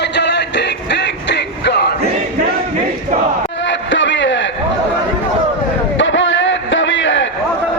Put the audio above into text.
জানাই ধিক ধিক ধিক্কার। এক দাবি এক, দফা এক দাবি এক।